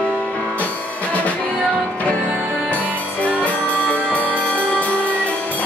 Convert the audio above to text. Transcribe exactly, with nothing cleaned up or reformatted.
A real good time.